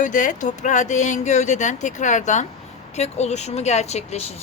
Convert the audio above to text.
Gövde, toprağa değen gövdeden tekrardan kök oluşumu gerçekleşecek.